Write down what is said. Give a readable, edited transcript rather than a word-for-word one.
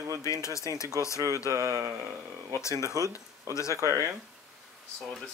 It would be interesting to go through what's in the hood of this aquarium. So this